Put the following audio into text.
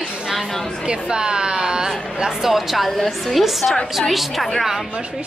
No, no. Che fa la social su Instagram.